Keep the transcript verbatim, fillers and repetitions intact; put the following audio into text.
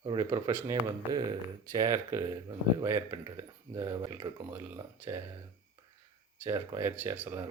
அவருடைய ப்ரொஃபஷனே வந்து சேருக்கு வந்து ஒயர் பின்னுறது. இந்த வயல் இருக்கும் முதல்லலாம் சே சேர் ஒயர் சேர்ஸ் எல்லாம்.